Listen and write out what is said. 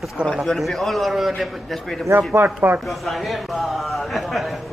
करावं लागते. You want to pay all or just pay deposit? या Part part.